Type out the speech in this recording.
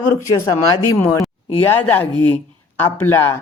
वृक्ष समाधी मठ या जागी आपला.